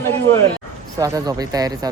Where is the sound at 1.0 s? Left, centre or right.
Centre.